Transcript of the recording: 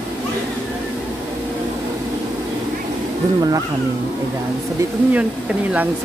Doon muna kami. Ayan. So dito yun kanilang.